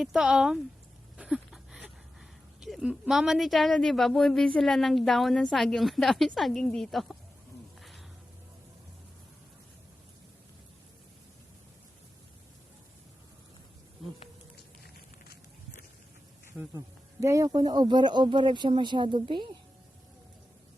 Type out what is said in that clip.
Ito oh. Mama ni Chacha, di ba? Bumibili sila ng dahon ng saging. Ang daming saging dito. Ito. Di, ayoko na overripe siya masyado, be.